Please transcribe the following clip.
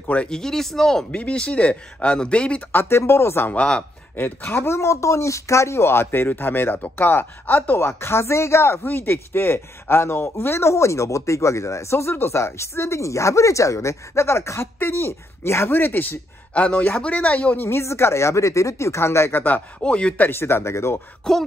これ、イギリスの BBC で、デイビッド・アテンボローさんは、株元に光を当てるためだとか、あとは風が吹いてきて、上の方に登っていくわけじゃない。そうするとさ、必然的に破れちゃうよね。だから勝手に破れないように自ら破れてるっていう考え方を言ったりしてたんだけど、今